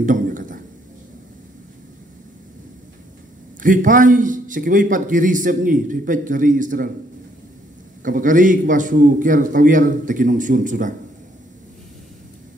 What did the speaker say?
Dong ya kata. Ripai sekiwai pat kiri sep ngi ripai kari Israel. Kabakari kebasu kiar tawiar tekinong sun sudah.